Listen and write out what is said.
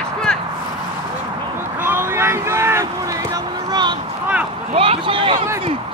Watch it!